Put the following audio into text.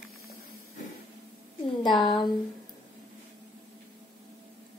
Да.